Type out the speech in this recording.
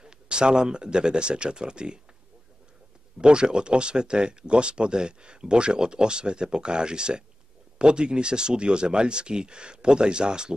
Psalam 94. Bože od osvete, Gospode, Bože od osvete pokaži se. Podigni se, sudio zemaljski, podaj zaslugu.